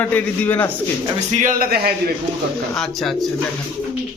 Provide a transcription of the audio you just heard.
Teddy দিবেন আজকে? আমি সিরিয়ালটা দেখাই দিবে কবুতরটা। আচ্ছা আচ্ছা, দেখেন।